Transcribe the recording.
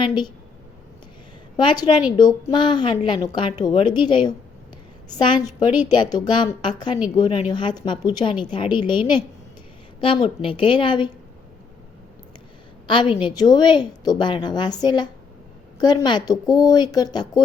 માંડી. વાછડાની ડોકમાં હાંડલાનો કાંઠો વળગી રહ્યો. સાંજ પડી ત્યાં તો ગામ આખાની ગોરાણીઓ હાથમાં પૂજાની થાળી લઈને ગામોટને ઘેર આવી. આવીને જોવે તો બારણા વાસેલા, ઘરમાં તો કોઈ કરતા કોઈ.